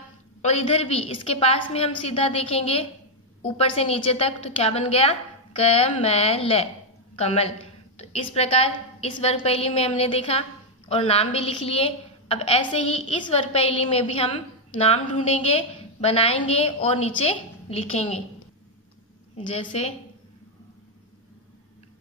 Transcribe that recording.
और इधर भी इसके पास में हम सीधा देखेंगे ऊपर से नीचे तक, तो क्या बन गया? कमल, कमल। तो इस प्रकार इस वर्ग पहेली में हमने देखा और नाम भी लिख लिए। अब ऐसे ही इस वर्ग पहेली में भी हम नाम ढूंढेंगे, बनाएंगे और नीचे लिखेंगे। जैसे।